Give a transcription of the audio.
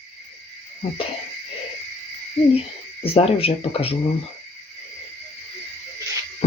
От. І зараз вже покажу вам.